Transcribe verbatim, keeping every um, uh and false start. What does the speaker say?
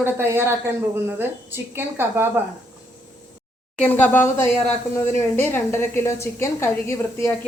ഇവിടെ തയ്യാറാക്കാൻ പോകുന്നത് ചിക്കൻ കബാബാണ്. ചിക്കൻ കബാബ് തയ്യാറാക്കുന്നതിന് വേണ്ടി രണ്ടര കിലോ ചിക്കൻ കഴുകി വൃത്തിയാക്കി.